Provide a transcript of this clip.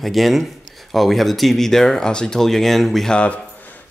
Again, oh, we have the TV there. As I told you again, we have